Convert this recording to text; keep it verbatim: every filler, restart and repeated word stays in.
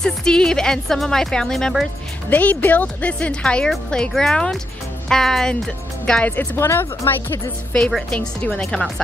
To Steve and some of my family members. They built this entire playground, and guys, it's one of my kids' favorite things to do when they come outside.